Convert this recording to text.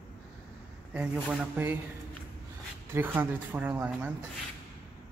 And you're gonna pay 300 for alignment.